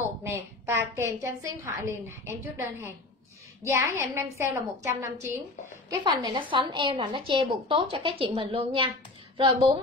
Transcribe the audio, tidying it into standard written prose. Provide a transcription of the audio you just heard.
Nè, và kèm cho em số điện thoại liền nè, em chốt đơn hàng. Giá ngày em sale là 159. Cái phần này nó xoắn eo là nó che bụng tốt cho các chị mình luôn nha. Rồi 4.